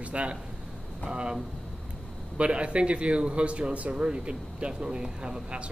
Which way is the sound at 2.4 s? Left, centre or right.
Right.